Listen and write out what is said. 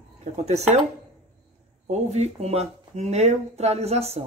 O que aconteceu? Houve uma neutralização.